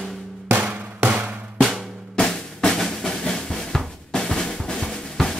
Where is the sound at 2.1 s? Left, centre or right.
Centre.